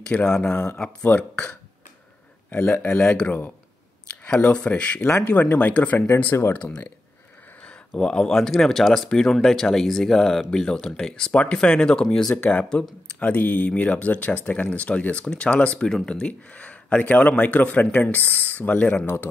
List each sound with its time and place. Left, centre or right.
0.0 s speech: centre
2.5 s speech: left
4.1 s a sound: centre
4.4 s speech: left
5.0 s speech: left
5.9 s speech: left; by 12.3 s centre
12.4 s speech: left